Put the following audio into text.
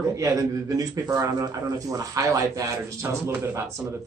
Yeah, the newspaper art. I don't know if you want to highlight that or just tell us a little bit about some of the